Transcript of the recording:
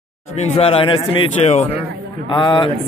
Means Radai, nice to meet you.